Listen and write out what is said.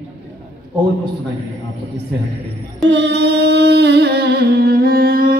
और कुछ सुनाइए आप इससे हटके।